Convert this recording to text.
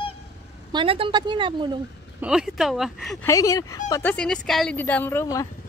Mana tempat nginapmu dong? Oh, itu wah. Ayo foto sini sekali di dalam rumah.